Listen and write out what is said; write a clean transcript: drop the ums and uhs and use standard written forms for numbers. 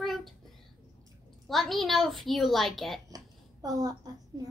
Fruit. Let me know if you like it. Well, let us know.